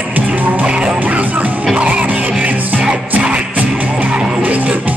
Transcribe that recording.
To our wizard, on the so tight to our wizard.